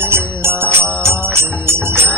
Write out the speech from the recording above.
Hare.